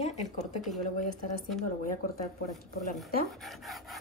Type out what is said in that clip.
El corte que yo le voy a estar haciendo lo voy a cortar por aquí por la mitad.